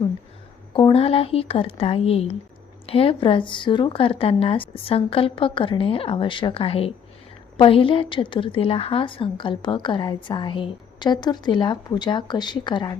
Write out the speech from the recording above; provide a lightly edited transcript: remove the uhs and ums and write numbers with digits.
कोणालाही करता येईल. हे व्रत सुरू करताना संकल्प करणे आवश्यक आहे. पहिल्या चतुर्थीला हा संकल्प करायचा आहे. चतुर्थीला पूजा कशी करावी?